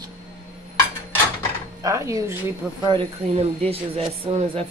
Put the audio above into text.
I usually prefer to clean them dishes as soon as I